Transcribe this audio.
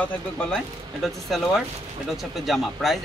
থাকবে গলায়, এটা হচ্ছে সালোয়ার, এটা হচ্ছে আপনার জামা। প্রাইস।